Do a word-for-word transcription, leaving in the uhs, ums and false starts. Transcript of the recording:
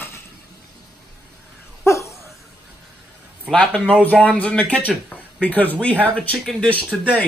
Woo. Flapping those arms in the kitchen because we have a chicken dish today.